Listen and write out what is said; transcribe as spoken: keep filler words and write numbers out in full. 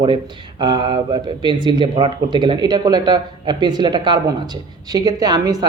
পরে পেন্সিল দিয়ে ভরাট করতে গেলেন, এটা করলে একটা পেন্সিল একটা কার্বন আছে। সেক্ষেত্রে আমি।